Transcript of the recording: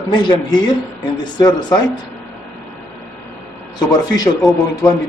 Mehjan here in the third site, superficial 0.1